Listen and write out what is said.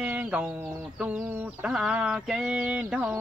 gầu tu ta cái đâu.